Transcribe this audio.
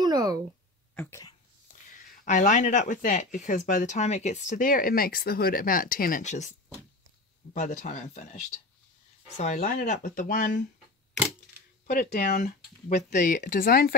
No. Okay. I line it up with that because by the time it gets to there, it makes the hood about 10 inches by the time I'm finished. So I line it up with the one, put it down with the Design.